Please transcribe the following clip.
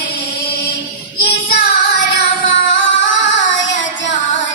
ये सारा माया जाल।